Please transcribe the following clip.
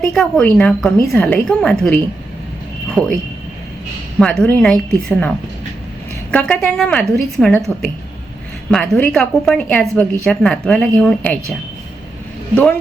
का होईना कमी झालंय ग माधुरी. होय, माधुरी नाईक तिचं नाव. काका त्यांना माधुरीच म्हणत होते. माधुरी काकू पण याच बगीचात नातवाला घेऊन यायच्या. दोन.